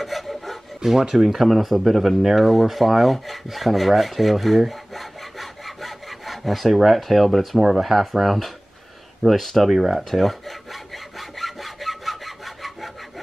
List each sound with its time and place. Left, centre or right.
0.0 s filing: centre
0.8 s speech: right
1.1 s speech: centre
1.6 s rub: centre
7.0 s speech: centre
9.7 s sawing: centre